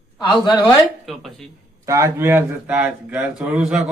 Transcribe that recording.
આવું ઘર હોય? તો પછી? તાજમહેલ છે તાજ, ઘર થોડું છે.